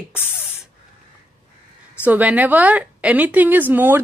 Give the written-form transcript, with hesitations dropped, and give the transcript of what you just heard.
So whenever anything is more